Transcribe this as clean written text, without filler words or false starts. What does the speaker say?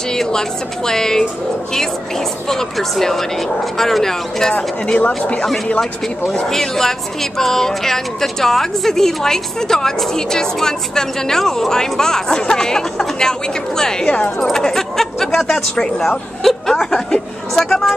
Loves to play. He's full of personality. I don't know. Yeah, and he loves people. I mean, he likes people. He loves people, and the dogs, and he likes the dogs. He just wants them to know I'm boss, okay? Now we can play. Yeah, okay. We got that straightened out. All right. So come on.